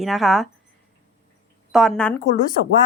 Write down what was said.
นะคะ ตอนนั้นคุณรู้สึกว่า